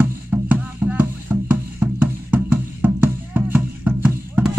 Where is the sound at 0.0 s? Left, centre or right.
Centre.